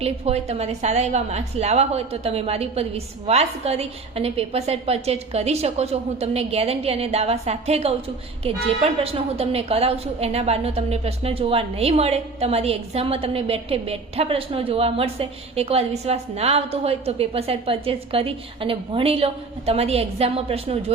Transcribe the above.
તકલીફ હોય, તમારે સારા એવા માર્ક્સ લાવવા હોય તો તમે મારી ઉપર વિશ્વાસ કરી અને paper set purchase કરી શકો છો. હું તમને ગેરંટી અને દાવા સાથે કહું છું કે જે પણ પ્રશ્નો હું તમને કરાવું છું એના બહારનો તમને પ્રશ્ન જોવા નહીં મળે. તમારી એક્ઝામમાં તમને બેઠે બેઠા પ્રશ્નો જોવા મળશે. એકવાર વિશ્વાસ ના આવતો હોય તો paper set purchase કરી અને ભણી લો. તમારી એક્ઝામમાં પ્રશ્નો જોઈ.